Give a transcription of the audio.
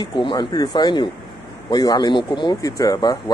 And purifying you. وَيُعَلِّمُكُمُ الْكِتَابَ.